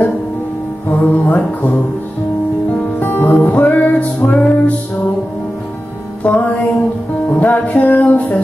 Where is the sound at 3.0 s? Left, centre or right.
Left.